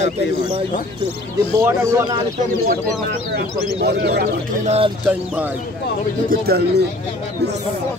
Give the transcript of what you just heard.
The border run all the time, the border clean all the time, boy. You could tell me.